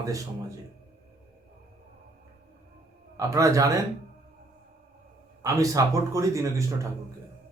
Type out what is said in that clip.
আমাদের সমাজে। আপনারা জানেন আমি সাপোর্ট করি দীনকৃষ্ণ ঠাকুরকে।